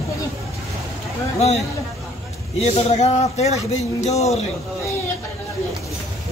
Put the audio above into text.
Nai. Iya, tapi nakana tena ki benjoreng.